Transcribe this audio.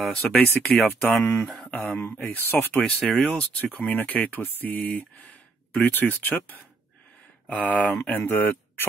So basically I've done a software serials to communicate with the Bluetooth chip, and the